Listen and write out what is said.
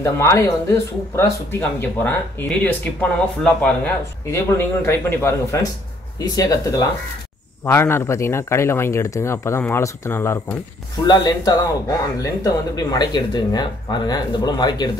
இந்த மாலையை வந்து சூப்பராக சுற்றி காமிக்க போகிறேன். வீடியோ ஸ்கிப் பண்ணாமல் ஃபுல்லாக பாருங்கள். இதே போல் நீங்களும் ட்ரை பண்ணி பாருங்கள் ஃப்ரெண்ட்ஸ், ஈஸியாக கற்றுக்கலாம். வாழைநார் பார்த்தீங்கன்னா கடையில் வாங்கி எடுத்துங்க, அப்போ தான் மாலை சுற்ற நல்லாயிருக்கும். ஃபுல்லாக லென்த்தாக தான் இருக்கும். அந்த லென்த்தை வந்து இப்படி மடக்கி எடுத்துக்கங்க. பாருங்கள், இந்த போல் மடக்கி எடுத்து.